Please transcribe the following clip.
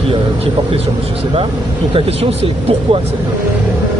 Qui est portée sur M. Sebbar. Donc la question, c'est pourquoi cette plainte?